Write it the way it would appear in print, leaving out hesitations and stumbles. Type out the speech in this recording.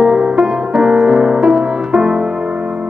(no speech)